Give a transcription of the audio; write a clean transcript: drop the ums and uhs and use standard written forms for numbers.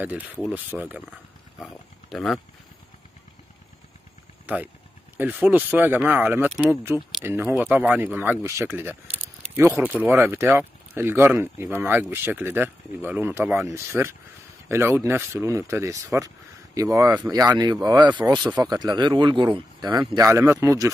ادي الفول الصويا يا جماعة اهو، تمام. طيب الفول الصويا يا جماعة علامات نضجه ان هو طبعا يبقى معاك بالشكل ده، يخرط الورق بتاعه، الجرن يبقى معاك بالشكل ده، يبقى لونه طبعا مصفر، العود نفسه لونه ابتدى يصفر، يبقى واقف، يعني يبقى واقف عص فقط لا غير، والجرون، تمام. دي علامات نضج.